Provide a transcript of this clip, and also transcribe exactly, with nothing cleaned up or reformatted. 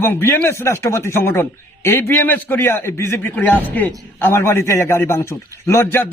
এবং বিএমএস রাষ্ট্রপতি সংগঠন, এই বিএমএস করিয়া, এই বিজেপি করিয়া আজকে আমার বাড়িতে এই গাড়ি ভাঙচুর, লজ্জা।